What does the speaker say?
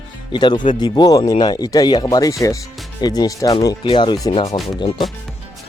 এটার উপরে দিব নি না, এটাই একবারেই শেষ। এই জিনিসটা আমি ক্লিয়ার হয়েছি না এখন পর্যন্ত।